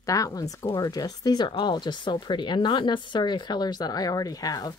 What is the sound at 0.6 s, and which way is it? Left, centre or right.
Speech, left.